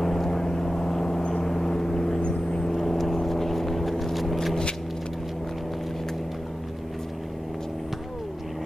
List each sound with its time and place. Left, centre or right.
0.0 s vehicle: centre
2.2 s vehicle: left
2.6 s vehicle: centre